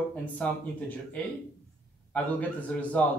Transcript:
And some integer a, I will get as a result.